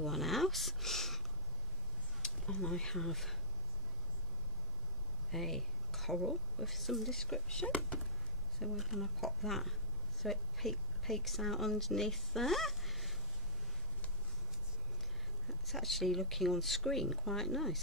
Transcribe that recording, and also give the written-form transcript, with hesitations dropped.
Else. And I have a coral of some description. So we're going to pop that so it peeks out underneath there. That's actually looking on screen quite nice.